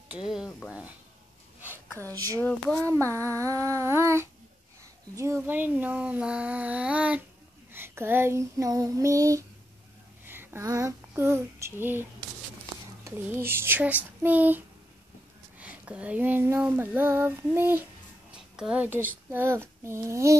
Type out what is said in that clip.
Doing. 'Cause you are mine. You already know mine. 'Cause you know me. I'm Gucci. Please trust me. Girl, you know my love me. Girl, just love me.